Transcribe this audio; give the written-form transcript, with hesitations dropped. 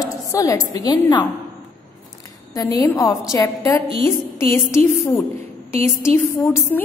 So let's begin now. The name of chapter is Tasty Food. Tasty foods.